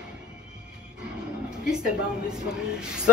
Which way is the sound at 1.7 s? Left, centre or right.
Centre.